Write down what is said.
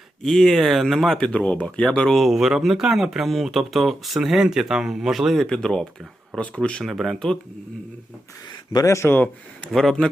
І нема підробок. Я беру у виробника напряму, тобто в Сингенті там можливі підробки, розкручений бренд. Тут береш у виробника.